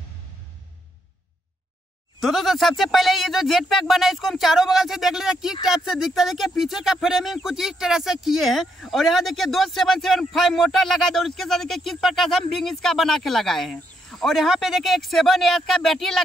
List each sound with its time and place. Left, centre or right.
2.2 s speech: centre